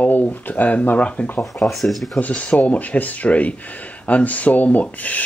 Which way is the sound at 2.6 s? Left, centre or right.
Left.